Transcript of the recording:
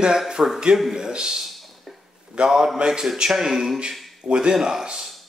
That forgiveness, God makes a change within us.